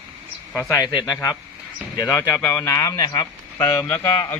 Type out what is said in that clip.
พอใส่เสร็จนะครับ เดี๋ยวเราจะไปเอาน้ำเนี่ยครับ เติมแล้วก็เอา